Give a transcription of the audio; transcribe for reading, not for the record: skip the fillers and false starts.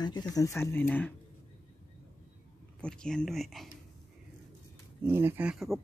จะสั่นๆหน่อยนะ ปวดแขนด้วย นี่นะคะเขาก็